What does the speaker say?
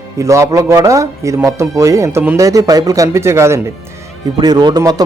ఈ లోపల కూడా ఇది మొత్తం పోయి, ఇంతకుముందు అయితే ఈ పైపులు కనిపించే కాదండి. ఇప్పుడు ఈ రోడ్డు మొత్తం.